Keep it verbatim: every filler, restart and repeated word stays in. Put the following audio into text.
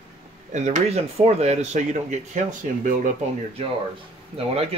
And the reason for that is so you don't get calcium buildup on your jars. Now when I get